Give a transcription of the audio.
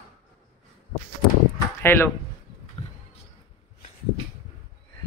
Hello.